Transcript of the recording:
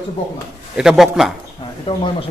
এটা বকনা। হ্যাঁ, এটাও 9 মাসের।